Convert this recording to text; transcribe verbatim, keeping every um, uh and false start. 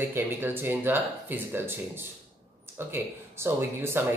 Chemical change or physical change. Okay, so we give some.